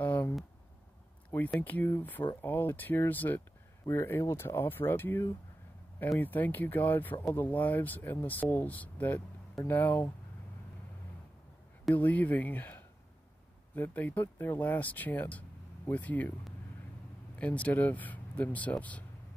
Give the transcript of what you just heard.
We thank you for all the tears that we are able to offer up to you. And we thank you, God, for all the lives and the souls that are now believing that they took their last chance with you instead of themselves.